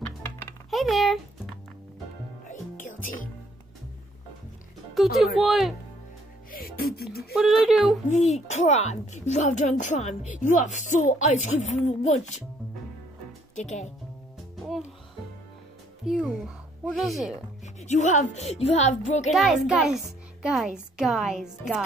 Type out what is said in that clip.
Hey there. Are you guilty? Guilty of what? What did I do? Me crime. You have done crime. You have stole ice cream from the lunch. Dicky. Oh, phew. What is it? You have broken Guys, guys, guys, guys, guys.